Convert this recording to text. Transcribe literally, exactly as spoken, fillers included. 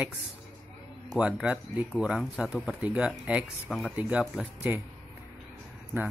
X kuadrat dikurang satu per tiga X pangkat tiga plus C. Nah,